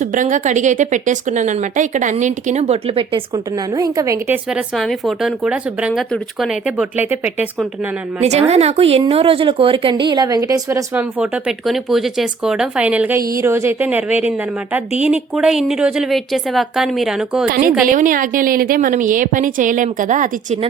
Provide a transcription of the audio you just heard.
శుభ్రంగా కడిగి అయితే పెట్టేసుకున్నాను అనమాట. ఇక్కడ అన్నింటికి బొట్లు పెట్టేసుకుంటున్నాను. ఇంకా వెంకటేశ్వర స్వామి ఫోటోను కూడా శుభ్రంగా తుడుచుకొని అయితే బొట్లు అయితే పెట్టేసుకుంటున్నాను అనమాట. నిజంగా నాకు ఎన్నో రోజుల కోరికండి ఇలా వెంకటేశ్వర స్వామి ఫోటో పెట్టుకుని పూజ చేసుకోవడం. ఫైనల్ గా ఈ రోజు అయితే నెరవేరిందనమాట. దీనికి కూడా ఇన్ని రోజులు వెయిట్ చేసేవక్క అని మీరు అనుకోవచ్చు, కానీ దేవుని ఆజ్ఞ లేనిదే మనం ఏ పని చేయలేం కదా. అది చిన్న.